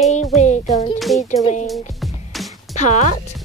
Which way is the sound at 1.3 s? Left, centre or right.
Left.